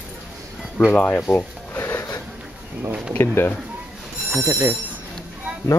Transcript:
Reliable. No. Kinder. Look at this. No.